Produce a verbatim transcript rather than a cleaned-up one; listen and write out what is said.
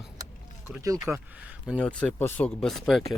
Крутілка. Мені оцей пасок безпеки.